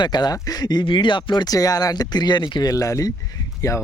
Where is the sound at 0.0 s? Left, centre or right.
Left.